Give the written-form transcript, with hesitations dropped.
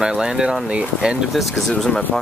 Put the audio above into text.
I landed on the end of this because it was in my pocket.